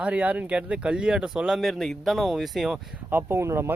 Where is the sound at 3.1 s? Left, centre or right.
Right.